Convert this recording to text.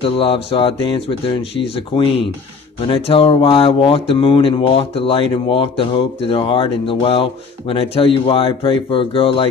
The love, so I dance with her and she's a queen. When I tell her why I walk the moon and walk the light and walk the hope to the heart and the well. When I tell you why I pray for a girl like